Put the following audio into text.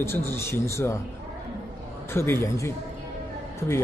政治形势啊，特别严峻，特别。